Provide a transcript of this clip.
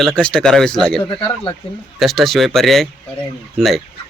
त्याला कष्ट करावेच लागेल. कष्ट तर करावंच लागतील ना. कष्टाशिवाय पर्याय पर्याय नाही. नाही.